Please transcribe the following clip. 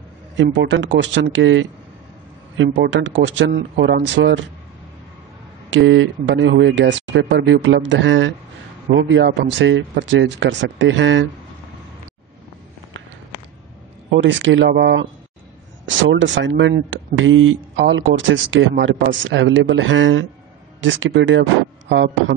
Important question और answer के बने हुए गैस पेपर भी उपलब्ध हैं, वो भी आप हमसे परचेज कर सकते हैं। और इसके अलावा सोल्ड असाइनमेंट भी ऑल कोर्सेज के हमारे पास अवेलेबल हैं, जिसकी PDF आप हम।